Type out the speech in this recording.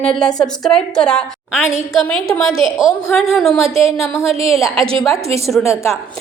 चॅनलला सबस्क्राईब करा आणि कमेंटमध्ये ओम हन हनुमते नमः लिहायला अजिबात विसरू नका.